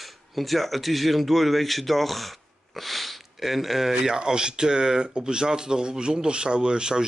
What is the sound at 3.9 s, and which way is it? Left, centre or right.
Speech, right.